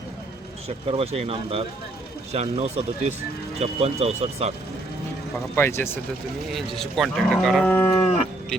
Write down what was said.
शक्कर भाषा इनामदार, 9637566460. बघा, पाहिजे असेल तर तुम्ही यांच्याशी कॉन्टॅक्ट करा.